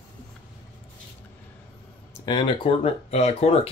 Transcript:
And a corner